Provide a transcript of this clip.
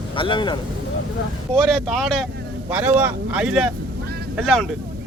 നല്ല മീനാണ്. പോരെ, താടെ, പരവ, അയില എല്ലാം ഉണ്ട്.